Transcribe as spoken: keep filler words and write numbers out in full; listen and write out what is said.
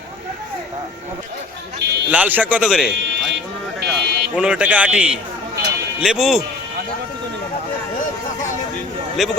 লাল শাক কত করে? পনেরো টাকা আটি। লেবু লেবু।